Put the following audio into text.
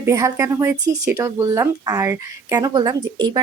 বেহাল কেন হয়েছি সেটাও বললাম। আর কেন বললাম যে এইবার।